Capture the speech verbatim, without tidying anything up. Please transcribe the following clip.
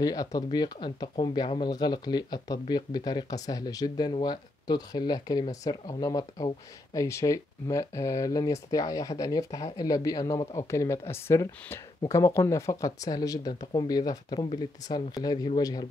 للتطبيق أن تقوم بعمل غلق للتطبيق بطريقة سهلة جدا، وتدخل له كلمة سر أو نمط أو أي شيء ما آه، لن يستطيع أي أحد أن يفتحه إلا بالنمط أو كلمة السر. وكما قلنا فقط سهلة جدا، تقوم بإضافة، تقوم بالاتصال من خلال هذه الواجهة.